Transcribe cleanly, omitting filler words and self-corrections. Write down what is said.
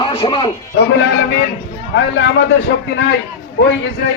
সমান। রব্বুল আলামিন, আল্লাহ, আমাদের শক্তি নাই ওই ইসরায়েল।